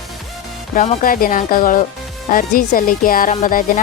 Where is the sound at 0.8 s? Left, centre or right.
Centre.